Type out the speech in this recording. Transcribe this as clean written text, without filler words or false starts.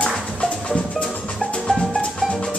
(no speech)